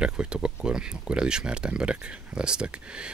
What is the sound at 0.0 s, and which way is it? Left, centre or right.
Speech, centre.